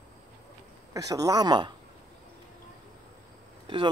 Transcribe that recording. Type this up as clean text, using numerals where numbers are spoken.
It's a llama. There's a